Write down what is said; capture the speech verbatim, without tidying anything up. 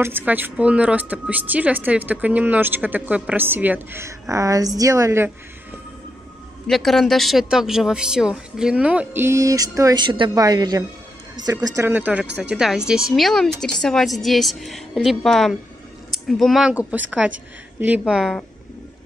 Можно сказать, в полный рост опустили, оставив только немножечко такой просвет. Сделали для карандашей также во всю длину. И что еще добавили? С другой стороны тоже, кстати, да, здесь мелом рисовать, здесь либо бумагу пускать, либо